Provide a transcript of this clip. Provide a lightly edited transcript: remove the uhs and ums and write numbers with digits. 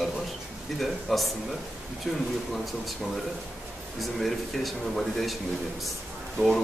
Var. Bir de aslında bütün bu yapılan çalışmaları bizim verification ve validation dediğimiz doğru.